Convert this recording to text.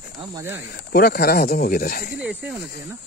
हाँ, मजा आ गया। पूरा खाना हजम हो गया इधर। लेकिन ऐसे होना चाहिए ना।